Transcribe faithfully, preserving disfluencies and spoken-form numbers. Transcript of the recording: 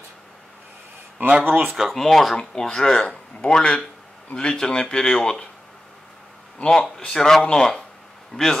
Нагрузках можем уже более длительный период, но все равно без